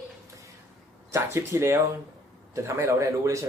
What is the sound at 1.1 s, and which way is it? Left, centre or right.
A man's voice, right.